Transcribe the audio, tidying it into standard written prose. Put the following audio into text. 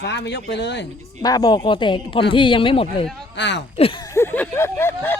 ฟ้าไม่ยกไปเลย บ้าบอกอแตกผ่อนที่ยังไม่หมดเลย อ้าว